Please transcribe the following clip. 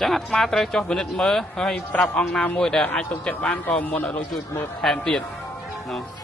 ចឹងអាត្មាត្រូវចុះពិនិត្យមើល ហើយប្រាប់អង្គណាមួយដែលអាចទុកចិត្តបាន ក៏មុនឲ្យលោកជួយមើលថែមទៀតនោះ។